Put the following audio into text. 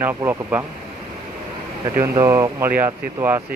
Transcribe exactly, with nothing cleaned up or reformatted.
Pulo Gebang. Jadi untuk melihat situasi.